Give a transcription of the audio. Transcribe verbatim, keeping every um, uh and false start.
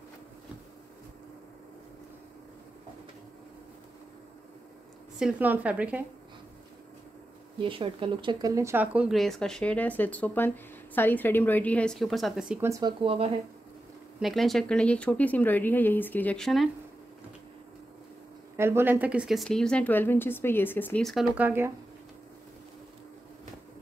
Silk lawn fabric है। ये shirt का लुक चेक कर लें। चारकोल ग्रे इसका शेड है, स्लिट्स ओपन, सारी थ्रेड एम्ब्रॉयडरी है इसके ऊपर, साथ में सीक्वेंस वर्क हुआ हुआ है। नेकलाइन चेक कर लें, ये एक छोटी सी एम्ब्रॉयडरी है, यही इसकी रिजेक्शन है। एल्बो लेंथ तक इसके स्लीव्स हैं ट्वेल्व इंचज़ पे। ये इसके स्लीव्स का लुक आ गया।